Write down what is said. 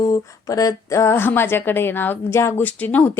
परत माझ्याकडे ना ज्या गोष्टी नव्हत्या.